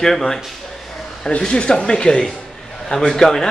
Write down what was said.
You, mate. And as we drift off Mickey, and we're going